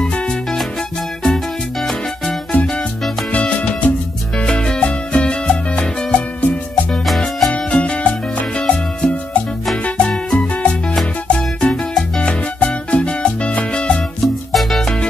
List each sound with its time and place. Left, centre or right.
0.0 s music: centre
3.3 s salsa music: centre
4.4 s music: centre
7.1 s music: centre
7.5 s music: centre
14.2 s music: centre